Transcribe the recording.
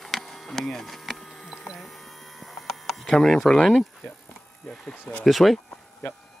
Coming in. Okay. You coming in for a landing? Yep. Yeah, fix this way? Yep.